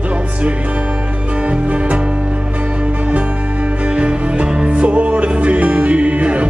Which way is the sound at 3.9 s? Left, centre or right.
Right.